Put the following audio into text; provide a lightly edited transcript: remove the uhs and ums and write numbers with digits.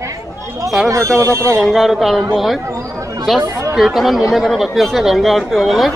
6:30 বজাৰ পৰা গংগা আৰতি আৰম্ভ হয়। জাষ্ট কেইটামান মুমেণ্ট আৰু বাকী আছে গংগা আৰতি হ'বলৈ।